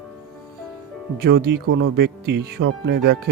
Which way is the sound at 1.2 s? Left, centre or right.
Right.